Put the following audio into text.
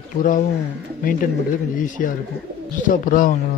புறாவும் maintain பண்ணுறது கொஞ்சம் ஈஸியாக இருக்கும். புதுசாக புறா வாங்குறவங்க.